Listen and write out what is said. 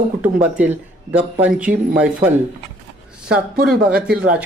कुटुंबातील गप्पांची मैफल. सातपूर विभागातील.